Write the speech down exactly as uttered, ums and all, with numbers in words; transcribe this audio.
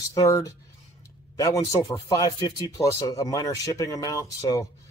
third. That one sold for five fifty plus a, a minor shipping amount. So.